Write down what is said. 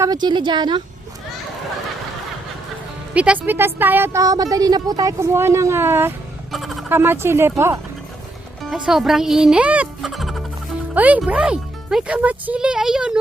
Kamatsili dyan, no? Pitas-pitas tayo. To, madali na po tayo kumuha ng kamatsili po. Ay, sobrang init. Uy, Bray! May kamatsili. Ayun,